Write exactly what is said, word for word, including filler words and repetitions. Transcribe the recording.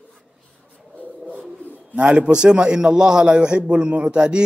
Na aliposema inna Allaha la yuhibbul mu'tadin.